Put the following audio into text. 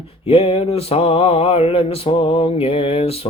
예루살렘 성에서.